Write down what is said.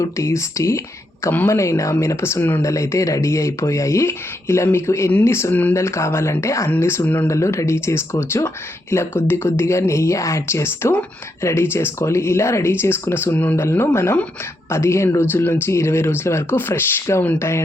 Tasty కమ్మనైన మినప సున్నుండలు అయితే రెడీ అయిపోయాయి. ఇలా మీకు ఎన్ని సున్నుండలు కావాలంటే అన్ని సున్నుండలు రెడీ చేసుకోవచ్చు. ఇలా కొద్ది కొద్దిగా నెయ్యి యాడ్ చేస్తూ రెడీ చేసుకోవాలి. ఇలా రెడీ చేసుకున్న సున్నుండలను మనం 15 రోజుల నుంచి 20 రోజుల వరకు ఫ్రెష్గా ఉంటాయి.